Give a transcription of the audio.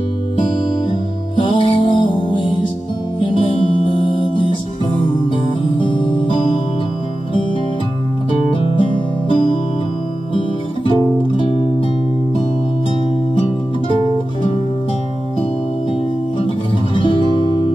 I'll always remember this moment.